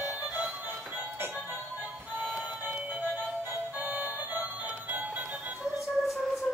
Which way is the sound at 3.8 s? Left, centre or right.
Right.